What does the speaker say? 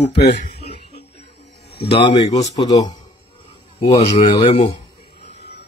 Dame i gospodo, uvažena Elemo.